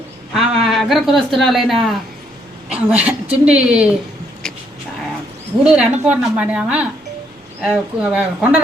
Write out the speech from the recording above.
ఆమె అగ్రకులస్తురాలైన చుండి గూడూరు అన్నపూర్ణమ్మ అనే ఆమె కొండ.